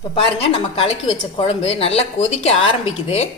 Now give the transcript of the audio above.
இப்போ பாருங்கள், நம்ம கலக்கி வச்ச குழம்பு நல்லா கொதிக்க ஆரம்பிக்குது.